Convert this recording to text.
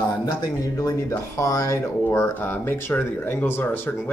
Nothing you really need to hide or make sure that your angles are a certain way.